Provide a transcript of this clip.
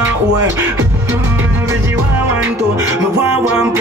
Where? She want one two, me want one.